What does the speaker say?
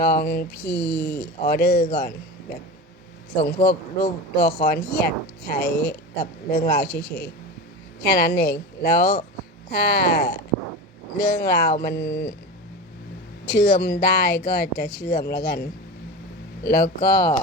ลอง pre-order ก่อน แบบ ส่งพวกรูปตัวละครที่อยากใช้กับเรื่องราวเฉยๆ แค่นั้นเอง แล้วถ้า เรื่องราวมัน เชื่อมได้ก็จะเชื่อมแล้วกัน แล้วก็